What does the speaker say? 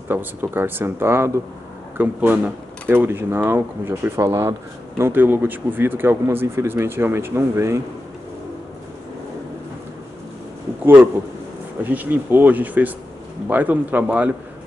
Tá, você tocar sentado. Campana é original, como já foi falado. Não tem o logotipo Vito, que algumas infelizmente realmente não vem. O corpo, a gente limpou, a gente fez um baita no trabalho.